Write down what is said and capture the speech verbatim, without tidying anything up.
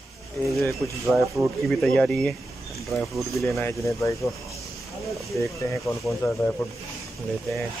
ये जो है कुछ ड्राई फ्रूट की भी तैयारी है, ड्राई फ्रूट भी लेना है जुनैद भाई को। अब देखते हैं कौन कौन सा ड्राई फ्रूट लेते हैं।